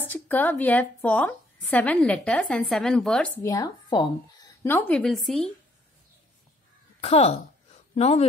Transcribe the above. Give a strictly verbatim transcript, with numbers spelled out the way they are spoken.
First Ka we have formed seven letters and seven words we have formed. Now we will see Kha. Now we